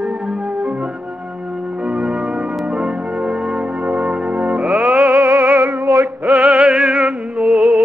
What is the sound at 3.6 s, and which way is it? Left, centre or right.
Church bell, centre.